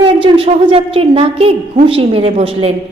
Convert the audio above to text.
একজন সহযাত্রীর নাকে ঘুষি মেরে বসলেন।